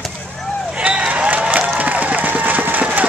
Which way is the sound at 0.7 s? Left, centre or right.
Right.